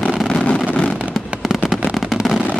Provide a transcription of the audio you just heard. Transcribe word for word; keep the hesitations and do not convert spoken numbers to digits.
(no speech)